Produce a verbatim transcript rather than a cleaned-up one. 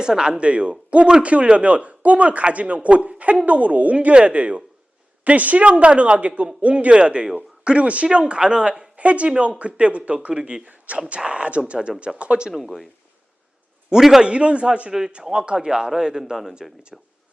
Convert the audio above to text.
해서는 안 돼요. 꿈을 키우려면 꿈을 가지면 곧 행동으로 옮겨야 돼요. 그게 실현 가능하게끔 옮겨야 돼요. 그리고 실현 가능해지면 그때부터 그릇이 점차 점차 점차 커지는 거예요. 우리가 이런 사실을 정확하게 알아야 된다는 점이죠.